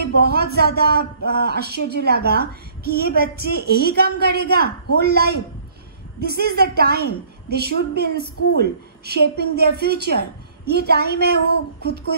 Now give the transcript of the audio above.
बहुत ज़्यादा आश्चर्य लगा कि ये बच्चे यही काम करेगा whole life. This is the time they should be in school shaping their future. ये टाइम है वो खुद को।